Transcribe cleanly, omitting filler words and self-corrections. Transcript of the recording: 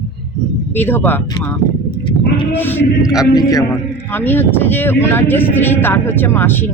বিধবা মা। আপনি কে হন? আমি হচ্ছে যে ওনার যে স্ত্রী, তার হচ্ছে মাসি।